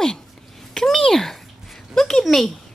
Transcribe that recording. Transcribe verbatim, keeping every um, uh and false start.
Come here. Look at me.